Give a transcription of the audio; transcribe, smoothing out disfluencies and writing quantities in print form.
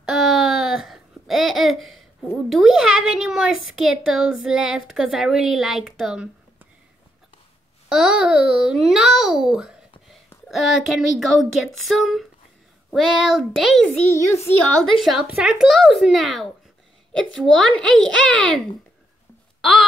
Do we have any more Skittles left? Because I really like them. Oh, no! Can we go get some? Well, Daisy, you see all the shops are closed now. It's 1 a.m.